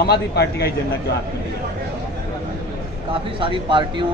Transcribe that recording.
आम आदमी पार्टी का एजेंडा क्यों हाथ में लिया? काफ़ी सारी पार्टियों।